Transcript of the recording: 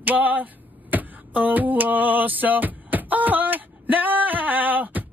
What? Oh, so on now.